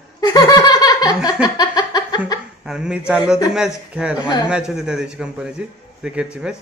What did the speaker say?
आणि मी चाललो होतो मॅच खेळायला, माझी मॅच होती त्या दिवशी कंपनीची, क्रिकेटची मॅच.